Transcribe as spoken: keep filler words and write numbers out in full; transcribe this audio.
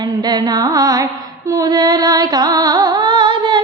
கண்ட நாள் முதலாய் காதல்.